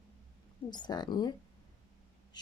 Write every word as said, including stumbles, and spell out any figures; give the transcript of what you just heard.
Bir saniye.